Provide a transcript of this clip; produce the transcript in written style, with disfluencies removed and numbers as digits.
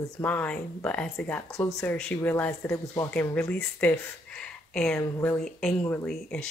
Was mine, but as it got closer, she realized that it was walking really stiff and really angrily, and